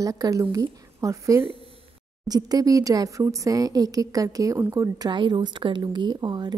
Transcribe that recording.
अलग कर लूँगी और फिर जितने भी ड्राई फ्रूट्स हैं एक एक करके उनको ड्राई रोस्ट कर लूँगी। और